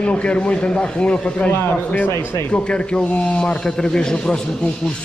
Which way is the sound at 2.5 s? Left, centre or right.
Left.